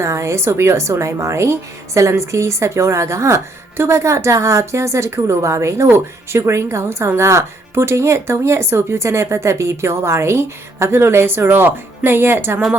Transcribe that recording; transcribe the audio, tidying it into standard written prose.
လာတယ်ဆိုပြီးတော့ဆိုနိုင်ပါတယ်။ဇလန်စကီဆက်ပြောတာကသူ့ဘက်ကဒါဟာပြဇာတ်တစ်ခုလိုပါပဲလို့ယူကရိန်းခေါင်းဆောင်ကပူတင်ရဲ့၃ရက်အဆိုပြုချက်နဲ့ပတ်သက်ပြီးပြောပါတယ်။ဘာဖြစ်လို့လဲဆိုတော့2ရက်ဒါမှမ